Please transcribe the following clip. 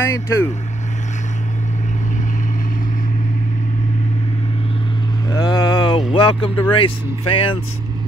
92. Welcome to racing, fans.